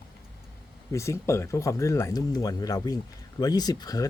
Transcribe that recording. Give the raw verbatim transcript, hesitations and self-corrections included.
V-Sync เปิดเพื่อความลื่นไหลนุ่มนวลเวลาวิ่ง ร้อยยี่สิบ เฮิรตซ์